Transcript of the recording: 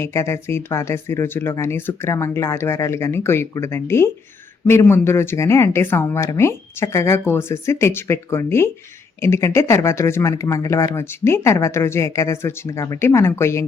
ఏకాదశి, ద్వాదశి రోజుల్లో కానీ, శుక్ర, మంగళ ఆదివారాలు కానీ కొయ్యకూడదండి. మీరు ముందు రోజుగానే అంటే సోమవారమే చక్కగా కోసేసి తెచ్చిపెట్టుకోండి. ఎందుకంటే తర్వాత రోజు మనకి మంగళవారం వచ్చింది, తర్వాత రోజు ఏకాదశి వచ్చింది కాబట్టి మనం కొయ్యం.